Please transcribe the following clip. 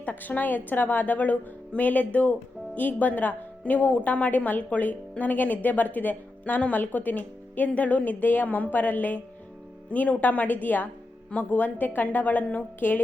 ತಕ್ಷಣ ಎಚ್ಚರವಾದವಳು ಮೇಲೆದ್ದು, ಈಗ ಬಂದ್ರಾ? ನೀವು ಊಟ ಮಾಡಿ ಮಲ್ಕೊಳ್ಳಿ, ನನಗೆ ನಿದ್ದೆ ಬರ್ತಿದೆ, ನಾನು ಮಲ್ಕೋತೀನಿ ಎಂದಳು ನಿದ್ದೆಯ ಮಂಪರಲ್ಲೇ. ನೀನು ಊಟ ಮಾಡಿದೀಯಾ? ಮಗುವಂತೆ ಕಂಡವಳನ್ನು ಕೇಳಿದ.